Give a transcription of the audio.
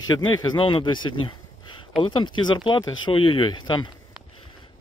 Вихідних і знову на 10 днів. Але там такі зарплати, що ой-ой-ой, там.